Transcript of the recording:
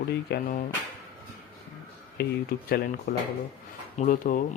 করেই কেন এই ইউটিউব চ্যানেল খোলা হলো? মূলত।